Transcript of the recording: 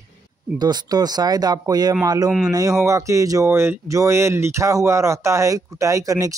दोस्तों शायद आपको ये मालूम नहीं होगा कि जो ये लिखा हुआ रहता है कुटाई करने की।